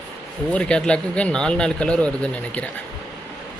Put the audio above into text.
ஒவ்வொரு கேட்லாக்குக்கும் நாலு நாலு கலர் வருதுன்னு நினைக்கிறேன்.